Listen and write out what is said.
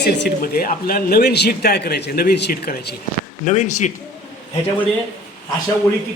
शीटमध्ये आपल्याला नवीन शीट तयार करायची आहे, नवीन शीट करायची. नवीन शीट ह्याच्यामध्ये अशा ओळी.